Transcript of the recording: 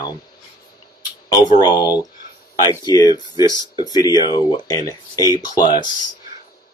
Overall, I give this video an A+.